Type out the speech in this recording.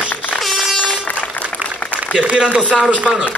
Και πήραν το θάρρος πάνω.